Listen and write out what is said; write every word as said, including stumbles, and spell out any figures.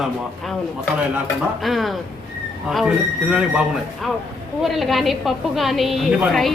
అవును. మసాలా లేకుండా ఆ, ఆ, తిన- తినడానికి బాగున్నాయి. అవు. కూరలు కానీ, పప్పు కానీ, అన్ని బాగానే. ఫ్రై.